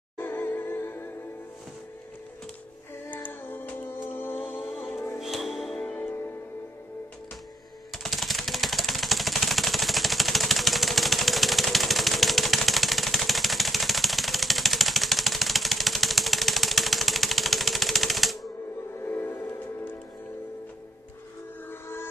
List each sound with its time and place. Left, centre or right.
0.2 s music: left
3.1 s music: left
5.2 s music: centre
5.9 s music: left
7.9 s a sound: centre
18.9 s music: left
21.6 s train: left